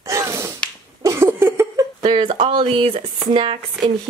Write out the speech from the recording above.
There's all these snacks in